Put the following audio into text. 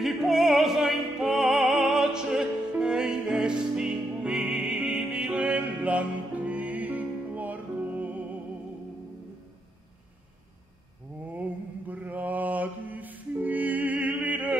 Riposa in pace e inestinguibile l'antico ardor. Ombra di Fillide.